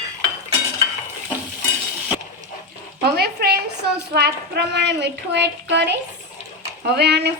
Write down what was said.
હવે ફ્રેન્ડ્સ, હું સ્વાદ પ્રમાણે મીઠું એડ કરીશ. હવે આને